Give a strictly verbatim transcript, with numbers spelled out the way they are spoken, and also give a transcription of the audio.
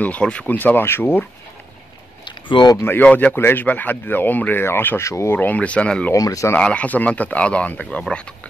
الخروف يكون سبع شهور، يقعد يقعد ياكل عيش بقى لحد عمر عشر شهور، عمر سنة، لعمر سنة، على حسب ما انت تقعده عندك بقى براحتك.